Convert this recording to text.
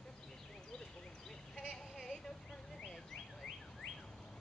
Beautiful water going. Hey, hey, hey, no turning the head that way.